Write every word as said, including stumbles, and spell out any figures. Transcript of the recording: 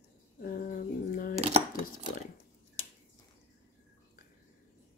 Um, no, display.